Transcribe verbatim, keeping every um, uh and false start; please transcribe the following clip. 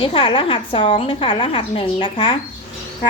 นี่ค่ะ รหัสสองนี่ค่ะ รหัสหนึ่งนะคะ